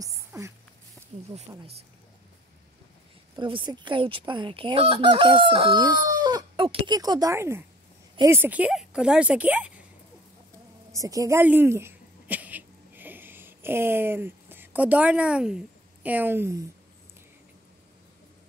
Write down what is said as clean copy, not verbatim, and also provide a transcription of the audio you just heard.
Ah, não vou falar isso. Pra você que caiu de paraquedas, não quer saber isso. O que que é codorna? É isso aqui? Codorna isso aqui? Isso aqui é galinha. Codorna é um...